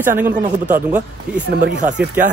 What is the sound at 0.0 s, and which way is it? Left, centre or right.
Speech, centre.